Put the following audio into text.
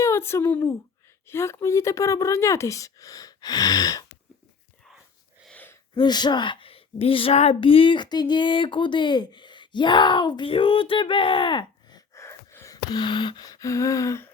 Делать самому? Як мені тепер оборонятись? Ну що, біжа, бігти нікуди. Я вб'ю тебе.